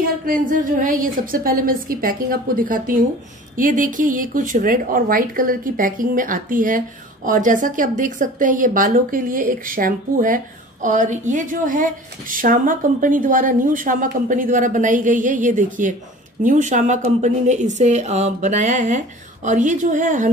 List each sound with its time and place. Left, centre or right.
0.2 s speech: right